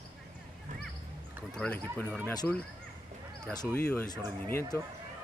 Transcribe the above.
Controla el equipo uniforme azul, que ha subido en su rendimiento.